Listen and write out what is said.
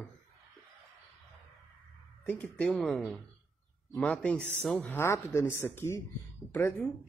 Tem que ter uma atenção rápida nisso aqui. O prédio.